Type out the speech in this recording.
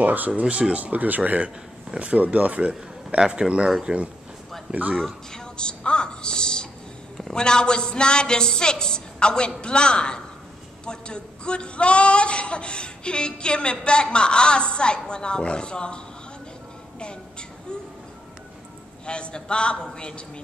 Also, let me see this. Look at this right here. In Philadelphia, African American Museum. But I counts honest. When I was 96, I went blind. But the good Lord, He gave me back my eyesight when I was 102. Has the Bible read to me.